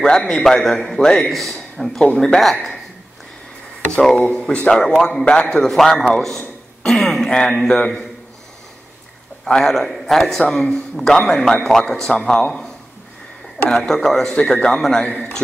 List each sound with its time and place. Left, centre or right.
0.0 s speech: centre
0.3 s a man's voice: centre
3.9 s speech: centre
4.2 s a man's voice: centre
5.2 s speech: left
5.5 s a man's voice: centre
6.8 s throat clearing: centre
7.2 s speech: centre
7.5 s a man's voice: centre
9.7 s a man's voice: centre
13.7 s a man's voice: centre
15.0 s a man's voice: left